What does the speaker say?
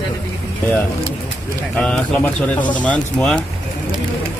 Ya. Selamat sore teman-teman semua.